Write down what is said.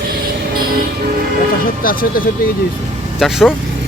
463 KG. 400?